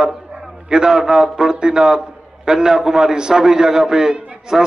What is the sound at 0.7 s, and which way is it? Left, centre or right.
A man's voice, centre.